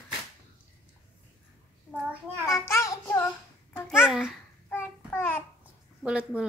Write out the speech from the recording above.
Bawahnya. Kakak itu. Kakak. Iya. Bulat-bulat. Bulat-bulat.